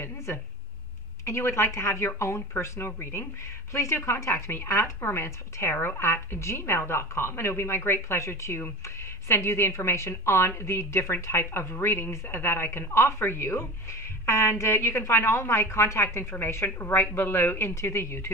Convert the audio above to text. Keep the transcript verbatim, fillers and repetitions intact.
And you would like to have your own personal reading, please do contact me at romanceful tarot at gmail dot com, and it'll be my great pleasure to send you the information on the different type of readings that I can offer you. And uh, you can find all my contact information right below into the YouTube.